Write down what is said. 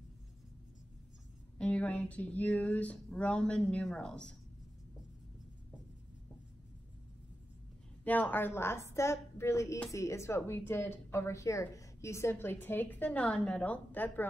And you're going to use Roman numerals. Now our last step, really easy, is what we did over here. You simply take the nonmetal, that bromine,